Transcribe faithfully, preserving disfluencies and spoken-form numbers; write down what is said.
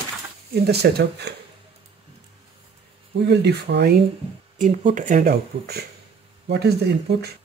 In the setup, we will define input and output. What is the input?